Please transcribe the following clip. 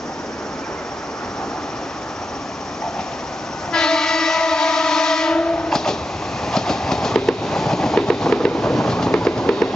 (no speech)